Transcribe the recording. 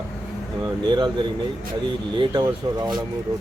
నేరాలు జరిగినాయి. అది లేట్ అవర్స్లో రావడము, రోడ్.